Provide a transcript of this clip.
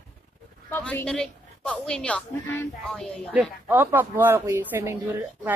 Pop wing. Pop wing yo. Oh iya. Lho, oh pop wall kuwi sing ning dhuwur.